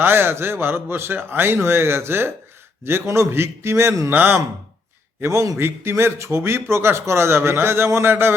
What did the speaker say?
রায় আছে, ভারতবর্ষে আইন হয়ে গেছে যে কোনো ভিকটিমের নাম এবং ভিকটিমের ছবি প্রকাশ করা যাবে না। এটা যেমন একটা।